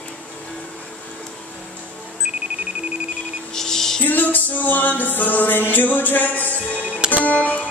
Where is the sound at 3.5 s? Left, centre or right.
Centre.